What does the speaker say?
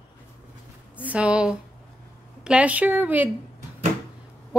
So, pleasure with.